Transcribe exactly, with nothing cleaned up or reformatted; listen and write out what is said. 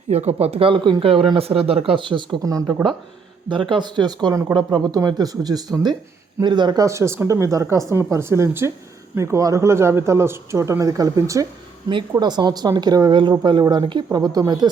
ఈ యొక్క పథకాలకు ఇంకా ఎవరైనా సరే దరఖాస్తు చేసుకోకుండా ఉంటే కూడా దరఖాస్తు చేసుకోవాలని కూడా ప్రభుత్వం అయితే సూచిస్తుంది. మీరు దరఖాస్తు చేసుకుంటే మీ దరఖాస్తులను పరిశీలించి మీకు అర్హుల జాబితాలో చోటు అనేది కల్పించి మీకు కూడా సంవత్సరానికి ఇరవై వేల రూపాయలు ఇవ్వడానికి ప్రభుత్వం అయితే.